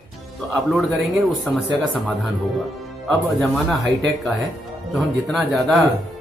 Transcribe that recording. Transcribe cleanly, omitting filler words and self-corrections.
तो अपलोड करेंगे, उस समस्या का समाधान होगा। अब जमाना हाईटेक का है, तो हम जितना ज़्यादा।